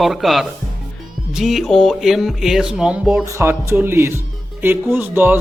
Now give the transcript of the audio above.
সরকার GOMS নম্বর 47 21/10।